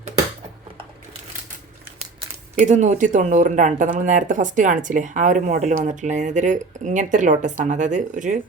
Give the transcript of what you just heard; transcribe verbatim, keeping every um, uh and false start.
ഇത് നൂറ്റി തൊണ്ണൂറിന്റെ ആണ് കേട്ടോ. നമ്മൾ നേരത്തെ ഫസ്റ്റ് കാണിച്ചില്ലേ, ആ ഒരു മോഡൽ വന്നിട്ടുള്ളത്. ഇതൊരു ഇങ്ങനത്തെ ഒരു ലോട്ടസാണ്. അതായത് ഒരു.